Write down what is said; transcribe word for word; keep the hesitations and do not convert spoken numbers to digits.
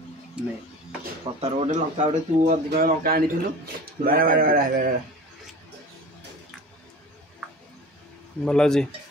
ନେ ପତର ଗୋଟେ, ଲଙ୍କା ଗୋଟେ। ତୁ ଅଧିକ ଲଙ୍କା ଆଣିଥିଲୁ। ବାଡ଼ା ବାଡ଼ା ବାଡ଼ା ବାଡ଼ା। ଭଲ ଅଛି।